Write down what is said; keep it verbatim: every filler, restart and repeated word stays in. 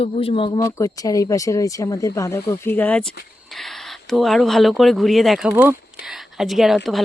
সবুজ মগমগ করছে। আর এই পাশে রয়েছে আমাদের বাঁধাকপি গাছ। তো আরও ভালো করে ঘুরিয়ে দেখাবো, আজকে আর অত ভালো।